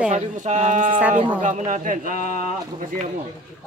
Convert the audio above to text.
Sabi mo sa Masasabi mo? Programa natin, sa advokasya mo.